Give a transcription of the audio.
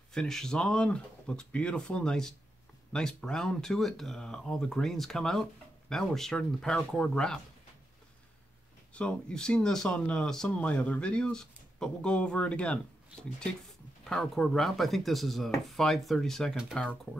Finishes on, looks beautiful, nice, nice brown to it. All the grains come out. Now we're starting the paracord wrap. So you've seen this on some of my other videos, but we'll go over it again. So you take paracord wrap. I think this is a 5/32 paracord.